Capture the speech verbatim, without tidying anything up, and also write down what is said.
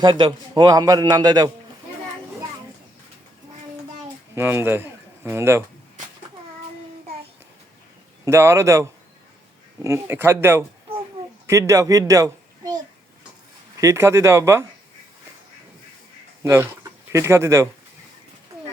খাই দাও। ও আমার নাম দেয় দাও, নাম দেয়, হ্যাঁ দাও দাও, আরও দাও, খাই দাও, ফিট দাও, ফিট দাও, ফিট খাতে দাও আব্বা, দাও, ফিট খাতে দাও।